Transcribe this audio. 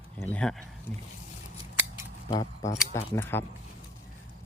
เห็นไหมฮะนี่ ปั๊บปั๊บตัดนะครับ